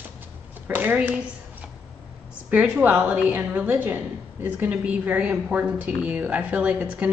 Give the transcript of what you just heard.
For Aries, spirituality and religion is going to be very important to you. I feel like it's going